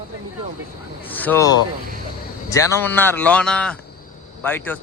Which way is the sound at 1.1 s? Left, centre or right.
Centre.